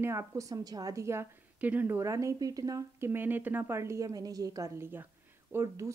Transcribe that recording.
आपको समझा दिया कि ढंढोरा नहीं पीटना कि मैंने इतना पढ़ लिया, मैंने ये कर लिया। और।